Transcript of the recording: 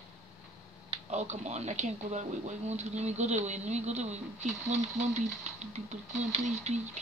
Oh, come on. I can't go that way. Why won't you let me go that way? Let me go that way. Okay, come on, come on, people, come on, please, please.